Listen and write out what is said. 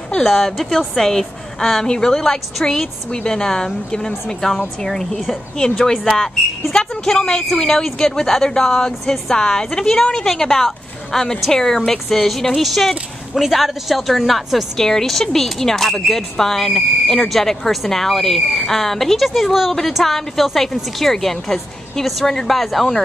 I love to feel safe. He really likes treats. We've been giving him some McDonald's here, and he enjoys that. He's got some kennel mates, so we know he's good with other dogs his size. And if you know anything about terrier mixes, you know, he should, when he's out of the shelter and not so scared, he should be, you know, have a good, fun, energetic personality. But he just needs a little bit of time to feel safe and secure again, because he was surrendered by his owner.